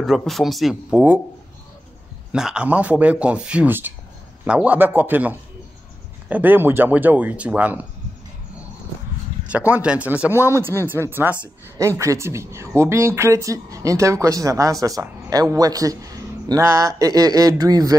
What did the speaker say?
Drop fam sɛ poo na amanfoɔ bɛyɛ confused, na wo a bɛcopy no, ɛbɛyɛ mogya mogya wɔ YouTube hanom. Sɛ content no, sɛ mo ara montumi ntena ase ncreate bi, obi ncreate interview questions and answers a ɛwork na ɛdu.